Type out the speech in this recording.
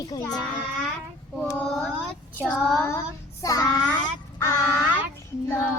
4, 5, 6, 7, 8, 9.